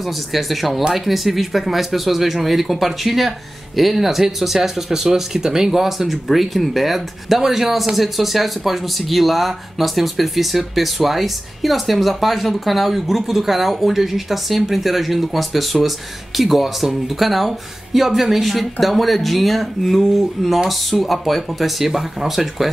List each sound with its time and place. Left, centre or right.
0.3 s speech: centre